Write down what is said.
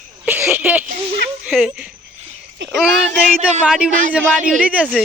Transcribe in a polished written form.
ও দেখি তো মাটি উঠেছে, মাটি উঠেছে।